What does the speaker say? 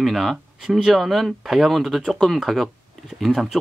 심지어는 다이아몬드도 조금 가격 인상.